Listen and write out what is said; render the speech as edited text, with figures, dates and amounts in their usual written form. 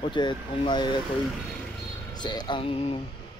Ok, hôm nay tôi sẽ ăn.